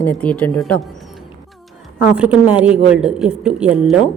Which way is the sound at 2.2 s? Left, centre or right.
Centre.